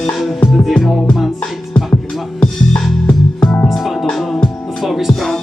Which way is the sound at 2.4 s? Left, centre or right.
Left.